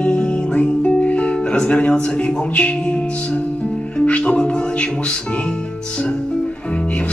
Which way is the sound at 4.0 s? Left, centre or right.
Left.